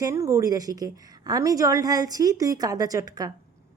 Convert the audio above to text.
গৌরীদাসীকে, আমি জল ঢালছি, তুই কাদা চটকা।